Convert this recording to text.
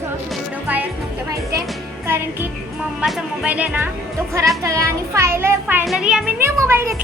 Video काय येत नव्हते माहिती आहे, कारण की मम्माचा मोबाईल आहे ना तो खराब झाला आणि फायनली आम्ही न्यू मोबाईल घेतला.